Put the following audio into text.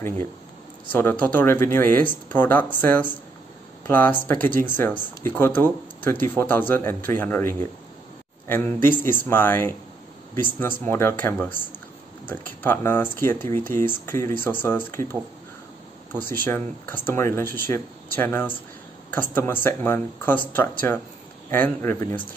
Ringgit. So the total revenue is product sales plus packaging sales equal to 24,300 ringgit. And this is my business model canvas. The key partners, key activities, key resources, key position, customer relationship, channels, customer segment, cost structure, and revenue.